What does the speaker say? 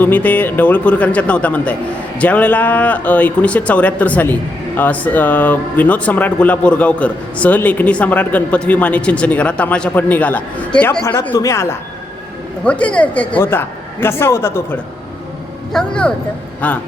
तुम्ही ते ढवळपुरीकरांच्यात नव्हता म्हणताय. ज्या वेळेला 1974 साली विनोद सम्राट गुलाब बोरगावकर सह लेखणी सम्राट गणपती माने चिंचणीकर हा तमाशा फड निघाला, त्या फडात तुम्ही आला? होते ना त्याच्यात. होता. कसा होता तो फड? चांगलं होतं. हां.